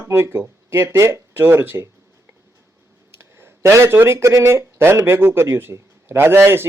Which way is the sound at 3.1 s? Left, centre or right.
Right.